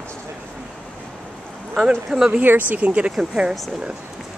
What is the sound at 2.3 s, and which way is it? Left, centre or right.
Speech, right.